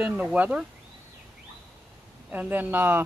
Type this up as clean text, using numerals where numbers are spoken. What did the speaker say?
In the weather, and then